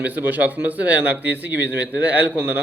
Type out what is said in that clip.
Boşaltılması veya nakliyesi gibi hizmetlere el konulan.